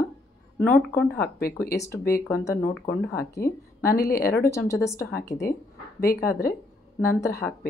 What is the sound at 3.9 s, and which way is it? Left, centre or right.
Speech, left.